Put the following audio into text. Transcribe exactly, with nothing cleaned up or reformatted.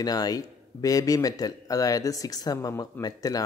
ഇതിനായി baby metal, അതായത് six M M മെറ്റലാണ്.